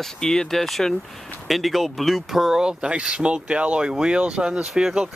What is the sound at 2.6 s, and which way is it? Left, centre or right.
Speech, centre.